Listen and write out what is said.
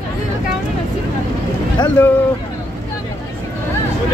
Hello.